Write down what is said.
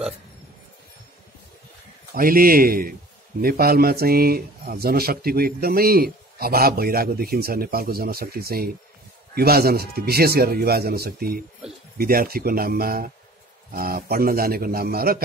अहिले नेपालमा चाहिँ जनशक्तिको एकदमै अभाव भइरहेको देखिन्छ। नेपालको जनशक्ति चाहिँ युवा जनशक्ति, विशेष गरेर युवा जनशक्ति विद्यार्थीको नाममा, पढ्न जानेको नाममा र।